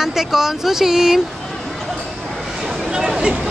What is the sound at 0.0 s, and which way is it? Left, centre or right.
Speech, centre.